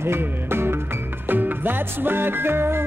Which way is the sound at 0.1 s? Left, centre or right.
Right.